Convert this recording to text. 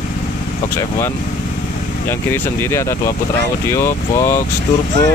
Box F1. Yang kiri sendiri ada dua Putra Audio, box turbo.